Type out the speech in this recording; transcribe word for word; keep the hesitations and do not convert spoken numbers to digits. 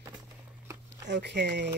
Okay.